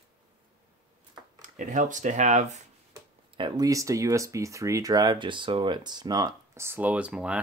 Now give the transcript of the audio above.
It helps to have at least a USB 3 drive just so it's not slow as molasses.